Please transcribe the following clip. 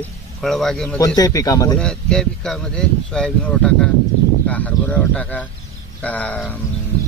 फळबागेमध्ये. कोणत्याही पिकामध्ये? कोणत्याही पिकामध्ये, सोयाबीनवर टाका का हरभऱ्यावर टाका का.